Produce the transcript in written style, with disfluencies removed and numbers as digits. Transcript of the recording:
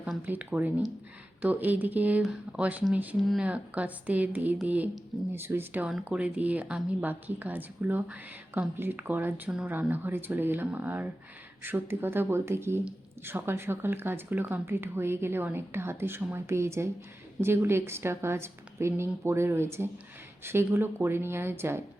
Complete করে নিই। তো এইদিকে ওয়াশিং মেশিন কাচতে দিয়ে দিয়ে সুইচটা অন করে দিয়ে আমি বাকি কাজগুলো কমপ্লিট করার জন্য রান্নাঘরে চলে গেলাম। আর সত্যি কথা বলতে কি, সকাল সকাল কাজগুলো কমপ্লিট হয়ে গেলে অনেকটা হাতে সময় পেয়ে যায়, যেগুলো এক্সট্রা কাজ পেন্ডিং পড়ে রয়েছে সেগুলো করে নেওয়া যায়।